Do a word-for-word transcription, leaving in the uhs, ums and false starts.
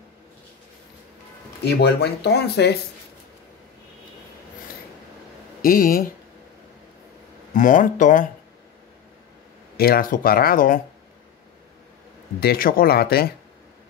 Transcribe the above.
Y vuelvo entonces y monto el azucarado de chocolate.